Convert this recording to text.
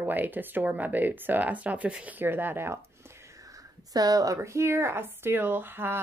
Way to store my boots, so I still have to figure that out. So over here, I still have